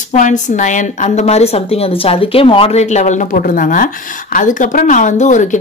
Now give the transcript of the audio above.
6.9 அந்த மாதிரி சம்திங் வந்துச்சு. அதுக்கே மாடரேட் லெவல்னு போட்டிருந்தாங்க. அதுக்கப்புறம் நான் வந்து ஒரு